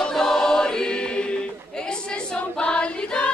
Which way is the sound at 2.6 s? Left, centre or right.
Left.